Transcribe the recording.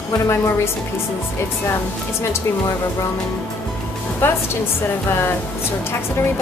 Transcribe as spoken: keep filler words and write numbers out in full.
One of my more recent pieces, it's, um, it's meant to be more of a Roman bust instead of a sort of taxidermy.